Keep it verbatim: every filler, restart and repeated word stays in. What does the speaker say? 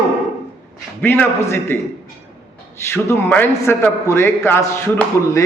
বিনা পুঁজিতে শুধু mind set up করে কাজ শুরু করলে।